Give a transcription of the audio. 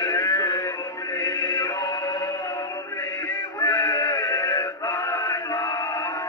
Me only with thy love.